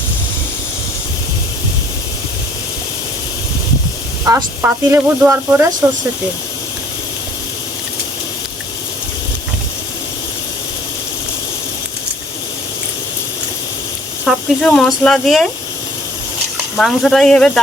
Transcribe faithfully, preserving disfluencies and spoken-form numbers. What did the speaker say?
আর পাতিলেবু দেওয়ার পরে সর্ষে তেল। সব কিছু মশলা দিয়ে মাংসটা এইভাবে।